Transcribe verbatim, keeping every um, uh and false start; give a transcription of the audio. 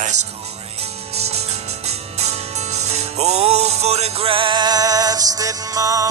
School rings. Old photographs that mom.